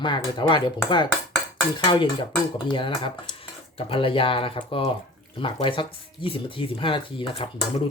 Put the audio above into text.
มากเลยแต่ว่าเดี๋ยวผมก็กินข้าวเย็นกับลูกกับเมียแล้วนะครับ กับภรรยานะครับ ก็หมักไว้สัก 20 นาที 15 นาทีนะครับ เดี๋ยวมาดู